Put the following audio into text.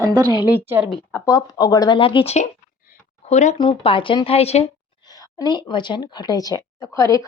અંદર રહેલી ચરબી આપોઆપ ઓગળવા લાગે છે, ખોરાકનું પાચન થાય છે અને વજન ઘટે છે. તો ખરેખર.